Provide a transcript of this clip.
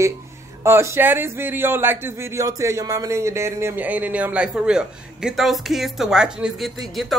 Share this video, like this video, tell your mama and your daddy and them, your aunt and them, like for real. Get those kids to watching this. Get those.